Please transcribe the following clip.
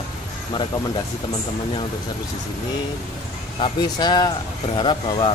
Merekomendasi teman-temannya untuk servis di sini. Tapi saya berharap bahwa